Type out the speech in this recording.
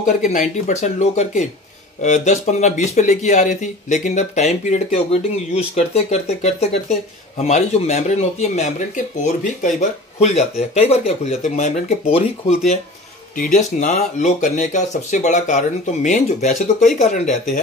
करके 90% लो करके 10, 15, 20 पे लेके आ रही थी, लेकिन अब टाइम पीरियड के अकॉर्डिंग यूज करते करते करते करते हमारी जो मेम्ब्रेन होती है, मेम्ब्रेन के पोर भी कई बार खुल जाते हैं। कई बार क्या खुल जाते हैं, मेम्ब्रेन के पोर ही खुलते हैं। टीडीएस ना लो करने का सबसे बड़ा कारण तो मेन जो, वैसे तो कई कारण रहते हैं।